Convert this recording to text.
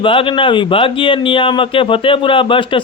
વિભાગના વિભાગીય નિયામકે ફતેપુરા બસ.